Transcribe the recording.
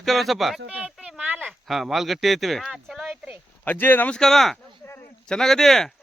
ನಮಸ್ಕಾರ ಒಂದ್ ಸ್ವಲ್ಪ. ಐತ್ರಿ ಮಾಲ. ಹಾ, ಮಾಲ್ ಗಟ್ಟಿ ಐತಿವಿ. ಹಾ, ಚಲೋ ಐತ್ರಿ. ಅಜ್ಜಿ ನಮಸ್ಕಾರ, ಚೆನ್ನಾಗದಿ?